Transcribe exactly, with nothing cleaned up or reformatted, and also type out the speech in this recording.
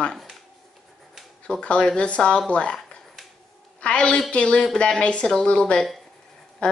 So we'll color this all black. I loop-de-loop, but that makes it a little bit.